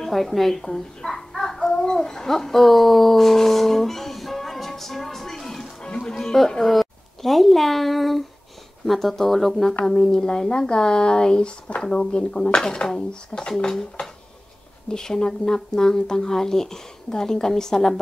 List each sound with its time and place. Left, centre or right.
0.0 s speech: centre
0.7 s a sound: centre
5.8 s music: centre
6.1 s a woman's voice: centre
14.9 s speech: centre